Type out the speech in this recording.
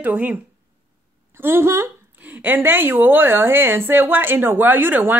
To him. And then you hold your head and say, what in the world? You the one.